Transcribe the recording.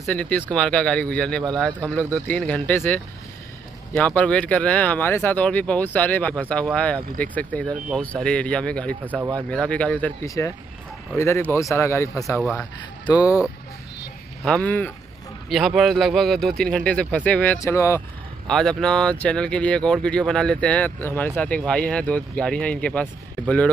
से नीतीश कुमार का गाड़ी गुजरने वाला है। तो हम लोग 2-3 घंटे से यहाँ पर वेट कर रहे हैं। हमारे साथ और भी बहुत सारे फंसा हुआ है, आप देख सकते हैं इधर बहुत सारे एरिया में गाड़ी फंसा हुआ है। मेरा भी गाड़ी उधर पीछे है और इधर भी बहुत सारा गाड़ी फंसा हुआ है। तो हम यहाँ पर लगभग 2-3 घंटे से फंसे हुए हैं। चलो आज अपना चैनल के लिए एक और वीडियो बना लेते हैं। हमारे साथ एक भाई हैं, 2 गाड़ी हैं इनके पास, बोलेरो।